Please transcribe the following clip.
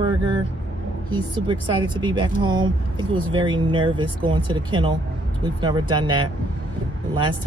Burger. He's super excited to be back home. I think he was very nervous going to the kennel. We've never done that. The last